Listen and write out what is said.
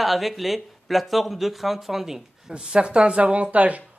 Avec les plateformes de crowdfunding. Certains avantages.